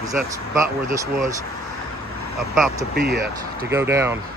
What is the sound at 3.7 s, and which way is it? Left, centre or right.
Speech, centre.